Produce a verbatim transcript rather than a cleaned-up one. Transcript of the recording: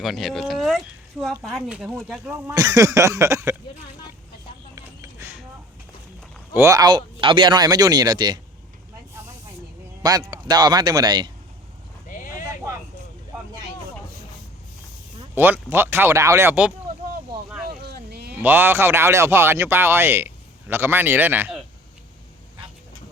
คนเฮ็ดว่าซั่น เอ้ยชั่วปานนี่ก็ฮู้จักลงมา โอ้เอาเอาเบียร์หน่อยมาอยู่นี่แล้วติ มาแต่ออกมาแต่เมื่อใด โอ้เพราะเข้าดาวแล้วปุ๊บ โทรบอกโทรเอิ้นแน่ บ่เข้าดาวแล้วพ่อกันอยู่ป้าอ้อยแล้วก็มานี่เลยนะ